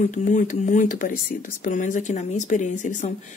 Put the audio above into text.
Muito, muito, muito parecidos. Pelo menos aqui na minha experiência, eles são